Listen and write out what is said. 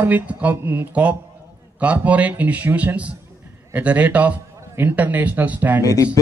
With corporate institutions at the rate of international standards.